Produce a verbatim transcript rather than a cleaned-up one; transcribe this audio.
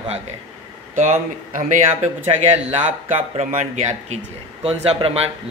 भाग है। तो हम हमें यहाँ पे पूछा गया लाभ का प्रमाण ज्ञात कीजिए। कौन सा प्रमाण?